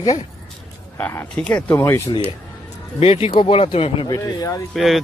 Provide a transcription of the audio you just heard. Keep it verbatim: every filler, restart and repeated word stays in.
ठीक है, हाँ हाँ ठीक है, तुम हो इसलिए। बेटी को बोला तुम्हें अपने बेटी।